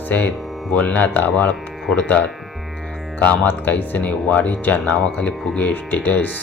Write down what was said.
आहेत. बोलण्यात आभाळ फोडतात, कामात काहीच नाही. वाढीच्या नावाखाली फुगे, स्टेटस.